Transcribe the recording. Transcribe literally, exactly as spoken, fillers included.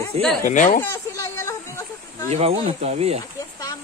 Sí, ¿De nuevo? Lleva uno todavía. Aquí estamos.